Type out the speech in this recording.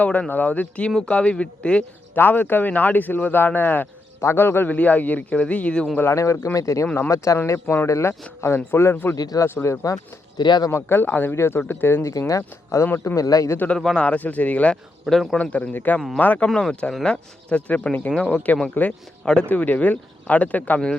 உடன் அதாவது திமுகவை விட்டு தவெகவை நாடி செல்வதான தகவல்கள் வெளியாகி இருக்கிறது. இது உங்கள் அனைவருக்குமே தெரியும். நம்ம சேனல்லே போன விடையில் அதன் full and full டீட்டெயிலாக சொல்லியிருப்பேன். தெரியாத மக்கள் அந்த வீடியோ தொட்டு தெரிஞ்சுக்கோங்க. அது மட்டும் இல்லை, இது தொடர்பான அரசியல் செய்திகளை உடனுக்குடன் தெரிஞ்சுக்க மறக்காம நம்ம சேனலை சப்ஸ்கிரைப் பண்ணிக்கோங்க. ஓகே மக்களே, அடுத்த வீடியோவில் அடுத்த காணொலியில்.